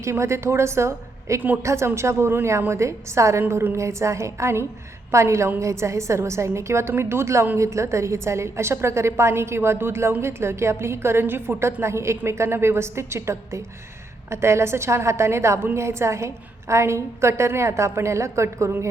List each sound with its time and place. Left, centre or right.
0.0 s a woman's voice: right